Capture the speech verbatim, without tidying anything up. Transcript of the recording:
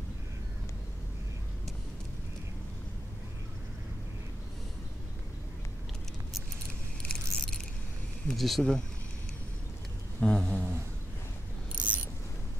Иди сюда. Ага.